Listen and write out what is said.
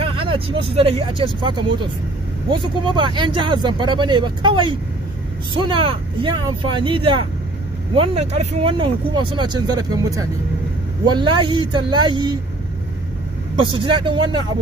Ana ci masu zarafi a ce su faka motarsu. Wasu kuma ba 'yan jihar Zamfara bane ba, kawai suna yin amfani da wannan ƙarfin wannan hukuma suna cin zarafin mutane. Wallahi tallahi ba su ji daɗin wannan abu.